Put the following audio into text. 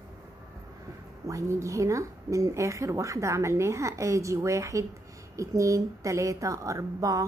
وهنيجي هنا من آخر واحدة عملناها، ادي 1 2 3 4.